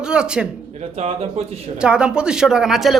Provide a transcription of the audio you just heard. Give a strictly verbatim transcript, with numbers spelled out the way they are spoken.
কত যাচ্ছেন? এটা চাওয়া দাম পঁচিশশো টাকা। চা দাম পঁচিশশো টাকা, না চাইলে।